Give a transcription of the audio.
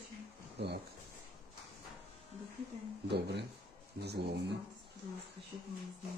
Так, Добрий день. Добре. Дозволено. Представтесь, будь ласка, що ви нас.